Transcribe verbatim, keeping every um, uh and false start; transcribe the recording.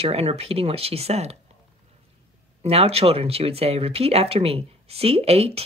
And repeating what she said. Now, children, she would say, repeat after me. C A T.